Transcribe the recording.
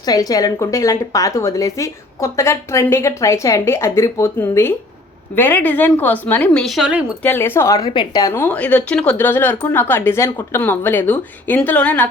Style చేయాలనుకుంటే ఇలాంటి పాత వదిలేసి కొత్తగా ట్రెండీగా ట్రై చేయండి, అదిరిపోతుంది. వేరే డిజైన్ కోసమని మీషోలో ఈ ముత్యాలు వేసి ఆర్డర్ పెట్టాను. ఇది వచ్చిన కొద్ది రోజుల వరకు నాకు ఆ డిజైన్ కుట్టడం అవ్వలేదు. ఇంతలోనే నాకు